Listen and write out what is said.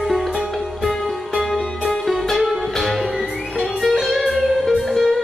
(no speech)